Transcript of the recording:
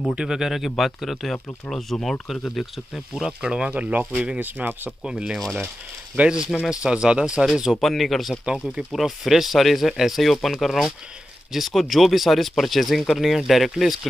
बूटी वगैरह की बात करें तो आप लोग थोड़ा जूम आउट करके देख सकते हैं, पूरा कड़वा का लॉक वीविंग इसमें आप सबको मिलने वाला है। गाइज इसमें मैं ज़्यादा साड़ीज़ ओपन नहीं कर सकता हूँ क्योंकि पूरा फ्रेश साड़ीज़ है, ऐसे ही ओपन कर रहा हूँ। जिसको जो भी साड़ीज़ परचेजिंग करनी है डायरेक्टली।